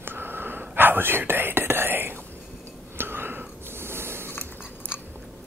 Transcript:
How was your day today?